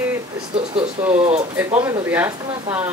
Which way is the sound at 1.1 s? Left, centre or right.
Right.